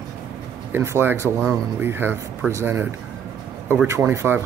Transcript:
In flags alone, we have presented over 2,500.